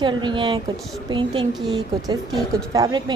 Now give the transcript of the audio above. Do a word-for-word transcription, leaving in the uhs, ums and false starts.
चल रही हैं, कुछ पेंटिंग की, कुछ इसकी, कुछ फैब्रिक में।